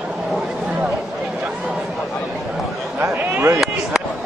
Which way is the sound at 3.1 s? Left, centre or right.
Right.